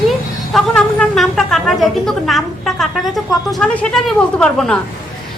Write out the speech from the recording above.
তখন আমার নামটা কাটা যায়, কিন্তু নামটা কাটা গেছে কত সালে সেটা আমি বলতে পারবো না।